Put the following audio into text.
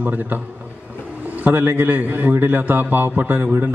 പറഞ്ഞിട്ടാ, അതല്ലെങ്കിൽ വീടില്ലാത്ത പാവപ്പെട്ടവന് വീടുണ്ടാക്കി.